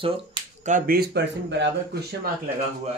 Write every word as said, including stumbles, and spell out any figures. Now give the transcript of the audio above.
सौ का बीस परसेंट बराबर क्वेश्चन मार्क लगा हुआ।